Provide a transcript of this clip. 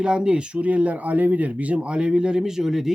Falan değil. Suriyeliler Alevidir. Bizim Alevilerimiz öyle değil.